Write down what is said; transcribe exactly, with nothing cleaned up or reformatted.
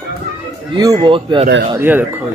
View बहुत प्यारा है यार, ये देखो।